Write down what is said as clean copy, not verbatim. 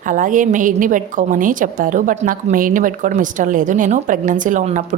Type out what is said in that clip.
అలాగే మెయిడ్ని పెట్టుకోమని చెప్పారు. బట్ నాకు మెయిడ్ని పెట్టుకోవడం ఇష్టం లేదు. నేను ప్రెగ్నెన్సీలో ఉన్నప్పుడు.